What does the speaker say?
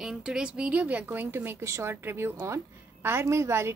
In today's video, we are going to make a short review on Airmail Wallet